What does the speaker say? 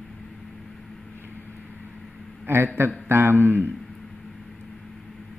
ឯទឹកតាម